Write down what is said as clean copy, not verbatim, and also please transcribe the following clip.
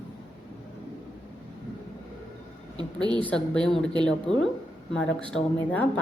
ఇప్పుడు ఈ సగ్గుబియ్యం ఉడికేలోపు మరొక స్టవ్ మీద